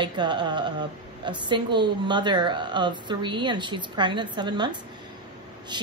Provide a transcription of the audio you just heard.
a single mother of three, and she's pregnant 7 months.